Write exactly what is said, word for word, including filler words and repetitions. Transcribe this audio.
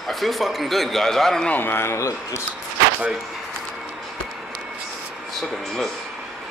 I feel fucking good, guys. I don't know, man. Look, just like, just look at me, look.